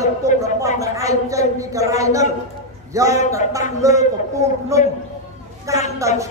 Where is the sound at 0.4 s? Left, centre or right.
Centre.